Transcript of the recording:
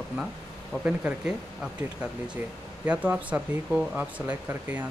अपना ओपन करके अपडेट कर लीजिए, या तो आप सभी को आप सेलेक्ट करके यहाँ।